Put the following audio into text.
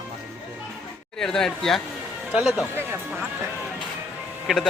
எடுத்தியா? சல்லத்தோம். கிட்டத்தட்ட.